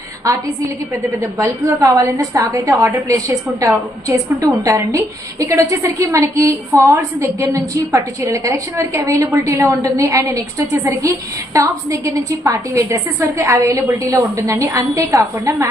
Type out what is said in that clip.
ఆర్టీసీలకి పెద్ద పెద్ద బల్క్ గా కావాలన్న స్టాక్ అయితే ఆర్డర్ ప్లేస్ చేసుకుంటూ ఉంటారండి. ఇక్కడ వచ్చేసరికి మనకి ఫాల్స్ దగ్గర నుంచి పట్టు చీరల కలెక్షన్ వరకు అవైలబిలిటీలో ఉంటుంది. అండ్ నెక్స్ట్ వచ్చేసరికి టాప్స్ దగ్గర నుంచి party wear dresses వరకు అవైలబిలిటీలో ఉంటుందండి. అంతేకాకుండా.